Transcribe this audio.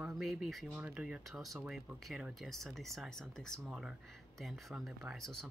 Or maybe if you want to do your toss away bouquet or just decide something smaller than from the buy. So some